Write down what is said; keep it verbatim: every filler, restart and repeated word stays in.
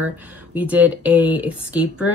We did a escape room.